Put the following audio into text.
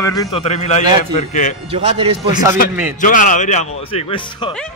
Aver vinto 3000 yen. Ragazzi, perché giocate responsabilmente. Giocala, vediamo. Sì, questo.